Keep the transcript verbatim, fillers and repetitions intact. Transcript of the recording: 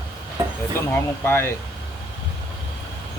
ใส่ต้นหอมลงไป